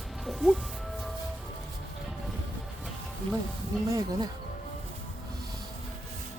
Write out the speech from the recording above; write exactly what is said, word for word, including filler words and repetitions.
โอ้ย เมฆนี่เมฆนะเนี่ย